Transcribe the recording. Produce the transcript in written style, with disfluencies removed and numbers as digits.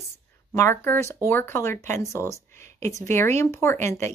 Markers, or colored pencils. It's very important that